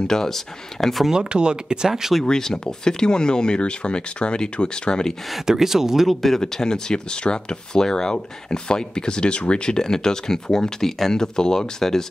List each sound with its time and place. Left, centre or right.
0.0 s speech: centre
1.1 s speech: right
2.2 s speech: centre
5.3 s speech: centre
6.2 s speech: centre